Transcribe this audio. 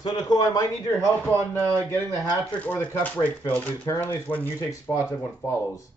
So, Nicole, I might need your help on getting the hat trick or the cup break filled. Because apparently it's when you take spots, everyone follows.